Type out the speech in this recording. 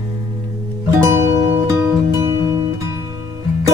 (no speech)